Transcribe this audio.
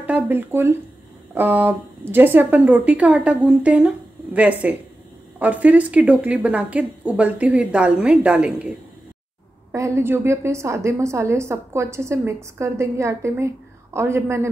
आटा बिल्कुल जैसे अपन रोटी का आटा गूंदते हैं ना वैसे, और फिर इसकी ढोकली बना के उबलती हुई दाल में डालेंगे। पहले जो भी अपने सादे मसाले सबको अच्छे से मिक्स कर देंगे आटे में। और जब मैंने